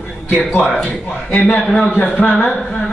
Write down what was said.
Και κόραφε. Mea cã n-au di strana,